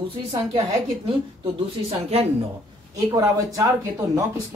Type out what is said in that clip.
दूसरी संख्या है कितनी, तो दूसरी संख्या 9। 1 बराबर 4 के, तो 9 किसके?